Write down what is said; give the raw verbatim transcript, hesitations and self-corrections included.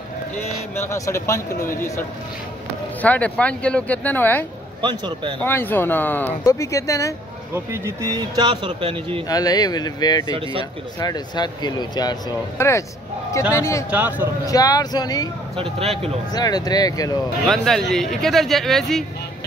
ये मेरा ख्याल साढ़े पाँच किलो है जी। साढ़े पाँच किलो कितने नो है? पाँच सौ रुपये। पाँच सौ ना। गोभी कितने ने? गोभी जीती चार सौ रुपये ने जी। अरे ये वेट है जी, साढ़े सात किलो चार सौ। अरे कितने नहीं? चार सौ रुपये। चार सौ नहीं, साढ़े त्रै किलो। साढ़े त्रै किलो। बंदल जी ये किधर वैसी?